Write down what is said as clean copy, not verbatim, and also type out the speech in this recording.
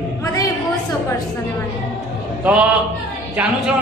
ମତେ ବି ବହୁତ ଶୋ କରସନ୍ ଏମାନେ। ତ ଜାନୁଛନ୍।